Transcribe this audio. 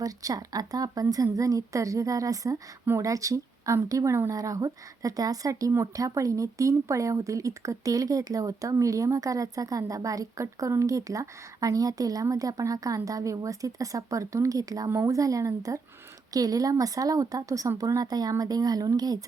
4. आता आपण झणझणीत तर्रीदार असं मोडाची आमटी बनवणार आहोत. तर त्यासाठी मोठ्या पळीने 3 पळ्या होतील इतकं तेल घेतलं होतं. मीडियम आकाराचा कांदा बारीक कट करून घेतला आणि या तेलामध्ये आपण हा कांदा व्यवस्थित असा परतून घेतला. मऊ झाल्यानंतर केलेला मसाला होता तो संपूर्ण आता यामध्ये घालून घ्यायचा.